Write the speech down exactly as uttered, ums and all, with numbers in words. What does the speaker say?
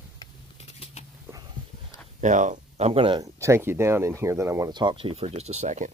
Now, I'm gonna take you down in here, then I wanna talk to you for just a second.